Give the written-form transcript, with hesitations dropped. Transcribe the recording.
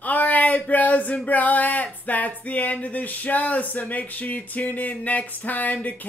Alright, bros and broettes, that's the end of the show, so make sure you tune in next time to